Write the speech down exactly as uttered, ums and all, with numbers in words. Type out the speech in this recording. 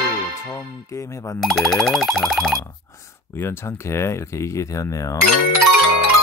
처음 게임 해봤는데, 자, 우연찮게 이렇게 이기게 되었네요. 자.